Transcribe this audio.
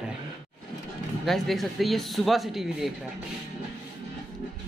Guys देख सकते हैं ये सुबह से टीवी देख रहा है।